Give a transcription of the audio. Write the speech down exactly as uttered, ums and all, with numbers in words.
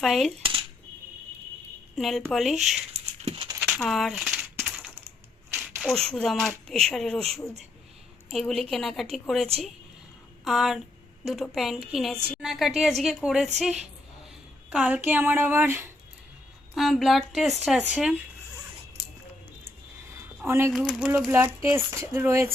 File, nail polish আর ওষুধ, আমার প্রেশারের ওষুধ, এগুলি কেনাকাটি করেছি। আর দুটো প্যান্ট কিনেছি। কেনাকাটি আজকে করেছি। কালকে আমার আবার ব্লাড টেস্ট আছে, অনেকগুলো ব্লাড টেস্ট রয়েছে।